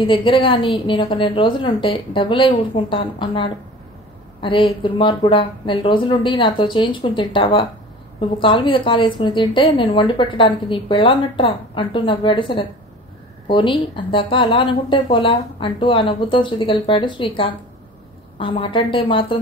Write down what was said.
నీ దగ్గర కానీ నేను ఒక నెల రోజులుంటే డబ్బులై ఊరుకుంటాను అన్నాడు. అరే దుర్మార్గుడా, నెల రోజులుండి నాతో చేయించుకుని తింటావా? నువ్వు కాలు మీద కాలు వేసుకుని తింటే నేను వండి పెట్టడానికి నీ పెళ్ళాన్నట్రా అంటూ నవ్వాడు శరత్. పోనీ అందాక అలా అనుకుంటే పోలా అంటూ ఆ నవ్వుతో శృతి కలిపాడు శ్రీకాంత్. ఆ మాట అంటే మాత్రం.